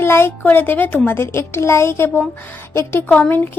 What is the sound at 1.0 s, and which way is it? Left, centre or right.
Speech, left.